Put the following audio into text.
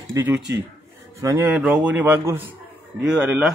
Dicuci. Sebenarnya drawer ni bagus. Dia adalah